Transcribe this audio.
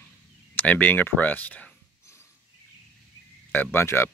And being oppressed. A bunch of